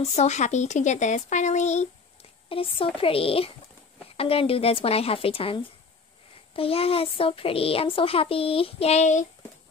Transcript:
I'm so happy to get this finally. It is so pretty. I'm gonna do this when I have free time. But yeah, it's so pretty. I'm so happy. Yay.